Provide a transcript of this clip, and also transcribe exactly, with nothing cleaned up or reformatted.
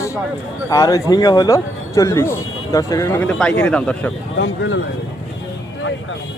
আর ওই ঝিঙে হলো চল্লিশ। দর্শক, এগুলো কিন্তু পাইকারি দাম দর্শক। দাম কেন?